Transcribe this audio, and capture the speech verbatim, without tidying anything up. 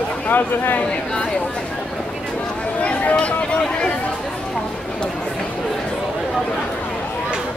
How's it hanging?